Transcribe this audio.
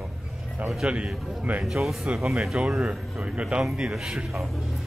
然后这里每周四和每周日有一个当地的市场。